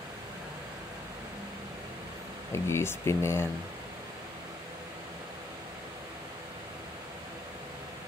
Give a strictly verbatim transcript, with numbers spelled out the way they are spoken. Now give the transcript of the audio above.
Nag-i-spin na yan.